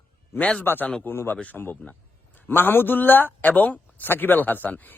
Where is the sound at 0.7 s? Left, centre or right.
Left.